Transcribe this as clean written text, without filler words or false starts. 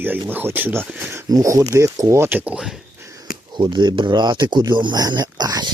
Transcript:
Виходь сюди. Ну ходи, котику. Ходи, братику, до мене. Ай.